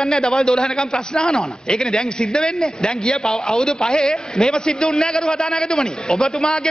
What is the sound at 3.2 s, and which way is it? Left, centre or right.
A man's voice, centre.